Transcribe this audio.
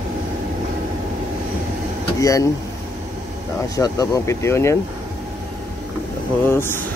Yan. Naka-shut off ang PTO niyan. Tapos